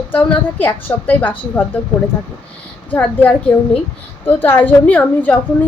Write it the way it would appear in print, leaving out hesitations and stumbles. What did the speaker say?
সপ্তাহ না থাকে, এক সপ্তাহে বাসি ঘরদোর পড়ে থাকে, ঝাড় দেওয়ার কেউ নেই। তো তাই জন্যই আমি যখনই